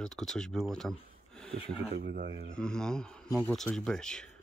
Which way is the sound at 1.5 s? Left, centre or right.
Right.